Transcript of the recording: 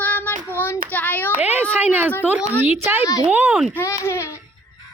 আমার বোন চাই। এই সাইনাস, তোর কি চাই? বোন? হ্যাঁ।